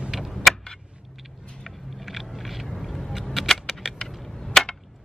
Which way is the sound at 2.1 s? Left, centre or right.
Centre.